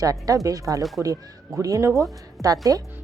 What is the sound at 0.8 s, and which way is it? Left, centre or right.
Speech, centre.